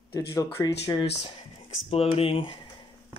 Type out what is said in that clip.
Digital creatures exploding.